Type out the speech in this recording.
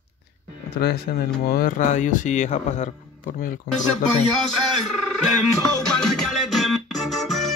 Otra vez en el modo de radio si deja pasar por medio del control la señal.